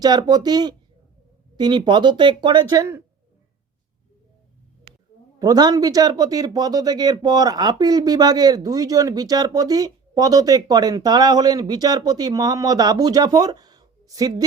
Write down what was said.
বিচারপতি তিনি পদত্যাগ করেছেন। প্রধান বিচারপতির পদত্যাগের পর আপিল বিভাগের দুইজন বিচারপতি পদত্যাগ করেন। তারা হলেন বিচারপতি মোহাম্মদ আবু জাফর সিদ্দিকী।